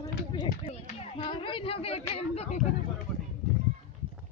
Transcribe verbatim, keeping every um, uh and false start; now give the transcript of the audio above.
મારો ના.